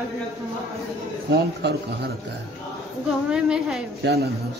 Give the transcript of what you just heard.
कौन था और कहाँ रहता है? गाँव में है। क्या नाम है?